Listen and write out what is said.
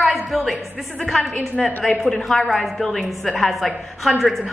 Buildings. This is the kind of internet that they put in high-rise buildings that has like hundreds and